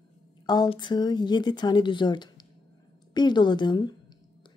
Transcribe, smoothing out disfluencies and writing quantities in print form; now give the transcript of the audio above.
6, 7 tane düz ördüm. Bir doladım.